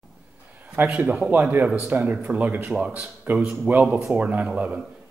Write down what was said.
Actually, the whole idea of a standard for luggage locks goes well before 9/11.